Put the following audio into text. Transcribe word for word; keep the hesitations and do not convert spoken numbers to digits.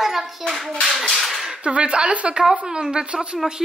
Noch hier wohnen. Du willst alles verkaufen und willst trotzdem noch hier.